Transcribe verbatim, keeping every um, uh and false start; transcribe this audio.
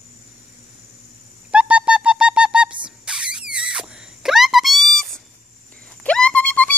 Pup, pup, pup, pup, pup, pup, pups. Come on, puppies! Come on, puppy, puppy!